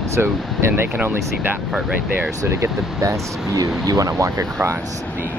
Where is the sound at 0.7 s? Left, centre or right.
Right.